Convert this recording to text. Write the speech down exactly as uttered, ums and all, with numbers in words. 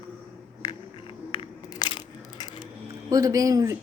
Burada benim.